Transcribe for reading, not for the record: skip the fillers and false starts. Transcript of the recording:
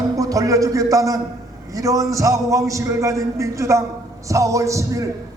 전부 돌려주겠다는 이런 사고방식을 가진 민주당 4월 10일.